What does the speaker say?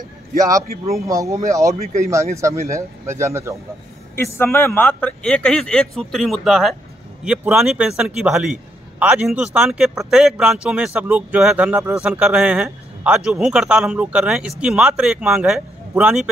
या आपकी प्रमुख मांगों में और भी कई मांगें शामिल हैं, मैं जानना चाहूँगा। इस समय मात्र एक ही एक सूत्री मुद्दा है, ये पुरानी पेंशन की बहाली। आज हिंदुस्तान के प्रत्येक ब्रांचों में सब लोग जो है धरना प्रदर्शन कर रहे हैं। आज जो भूख हड़ताल हम लोग कर रहे हैं, इसकी मात्र एक मांग है, पुरानी।